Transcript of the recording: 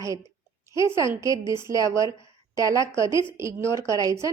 आहेत. हे संकेत दिसल्यावर त्याला कधीच इग्नोर करायचं.